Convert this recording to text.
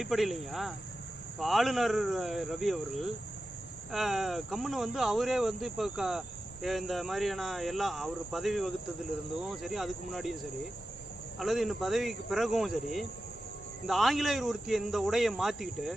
அடிப்படையிலைங்க இப்போ ஆளுநர் ரவி அவர்கள் கம்முன்னு வந்து அவரே வந்து இப்போ இந்த மாதிரியான எல்லா அவர் பதவி வகுத்ததிலிருந்தும் சரி, அதுக்கு முன்னாடியும் சரி, அல்லது இன்னும் பதவிக்கு பிறகும் சரி, இந்த ஆங்கிலேயர் உறுத்திய இந்த உடையை மாற்றிக்கிட்டு.